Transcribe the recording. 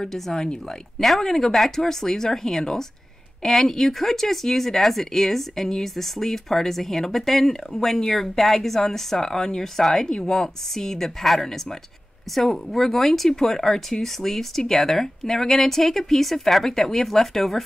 Design you like. Now we're going to go back to our sleeves, our handles, and you could just use it as it is and use the sleeve part as a handle, but then when your bag is on your side, you won't see the pattern as much. So we're going to put our two sleeves together, and then we're going to take a piece of fabric that we have left over.